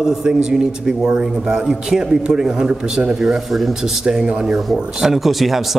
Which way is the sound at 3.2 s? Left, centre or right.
Centre.